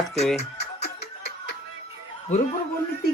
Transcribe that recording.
लागते. बरोबर बोलली ती.